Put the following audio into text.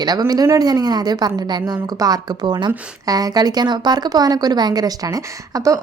അപ്പോൾ മിലുവിനോട് ഞാനിങ്ങനെ ആദ്യമേ പറഞ്ഞിട്ടുണ്ടായിരുന്നു നമുക്ക് പാർക്ക് പോകണം, കളിക്കാൻ പാർക്ക് പോകാനൊക്കെ ഒരു ഭയങ്കര ഇഷ്ടമാണ്. അപ്പം.